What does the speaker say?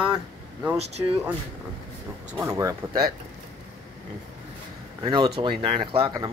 On those two. I was wondering where I put that. I know it's only 9 o'clock in the